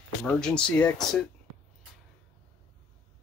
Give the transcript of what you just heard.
Emergency exit.